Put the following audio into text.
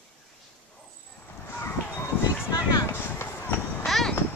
Fix mama.